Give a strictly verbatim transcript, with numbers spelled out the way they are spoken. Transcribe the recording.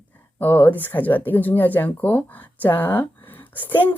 어, 어디서 가져왔다. 이건 중요하지 않고, 자, 스탠.